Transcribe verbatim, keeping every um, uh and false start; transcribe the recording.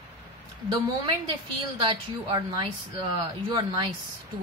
The moment they feel that you are nice, uh, you are nice to